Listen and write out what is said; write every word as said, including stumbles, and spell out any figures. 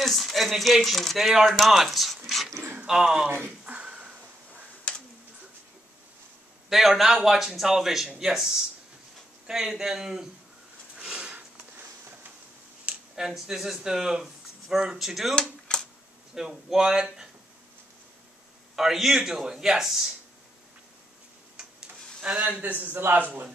Is a negation. They are not. Um, they are not watching television. Yes. Okay, then, and this is the verb to do. So what are you doing? Yes. And then this is the last one.